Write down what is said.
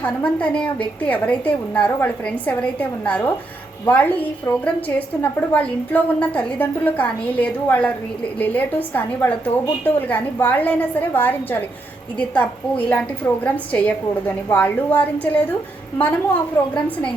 హనుమంత్ అనే వ్యక్తి ఎవరైతే ఉన్నారో, వాళ్ళ ఫ్రెండ్స్ ఎవరైతే ఉన్నారో, వాళ్ళు ఈ ప్రోగ్రామ్ చేస్తున్నప్పుడు వాళ్ళ ఇంట్లో ఉన్న తల్లిదండ్రులు కానీ, లేదు వాళ్ళ రిలేటివ్స్ కానీ, వాళ్ళ తోబుట్టువులు కానీ, వాళ్ళైనా సరే వారించాలి, ఇది తప్పు, ఇలాంటి ప్రోగ్రామ్స్ చేయకూడదు అని. వాళ్ళు వారించలేదు, మనము ఆ ప్రోగ్రామ్స్ని.